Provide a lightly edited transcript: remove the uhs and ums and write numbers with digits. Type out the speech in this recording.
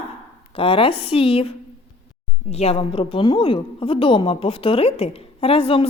Карасів. Я вам пропоную вдома повторити разом.